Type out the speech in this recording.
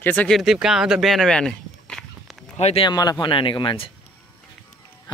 के छ कीर्ति, कहाँ हो त बिहान बिहानै? खै त यहाँ मलाई फोन हानेको मान्छे।